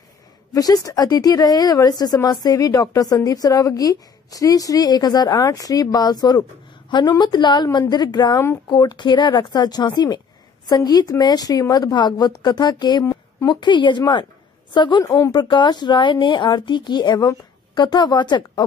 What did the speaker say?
विशिष्ट अतिथि रहे वरिष्ठ समाजसेवी डॉक्टर संदीप सरावगी। श्री श्री 1008 श्री बाल स्वरूप हनुमत लाल मंदिर ग्राम कोटखेरा रक्सा झांसी में संगीत में श्रीमद् भागवत कथा के मुख्य यजमान सगुन ओम प्रकाश राय ने आरती की एवं कथावाचक।